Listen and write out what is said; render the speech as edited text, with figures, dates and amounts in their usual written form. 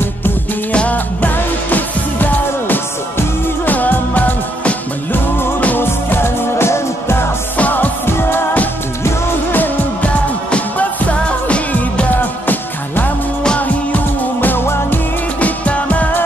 Itu dia bangkit segar seirama, meluruskan rentak safnya, riuh rendah basah lidah, kalam wahyu mewangi di taman.